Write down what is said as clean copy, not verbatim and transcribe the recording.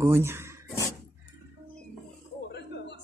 Огонь.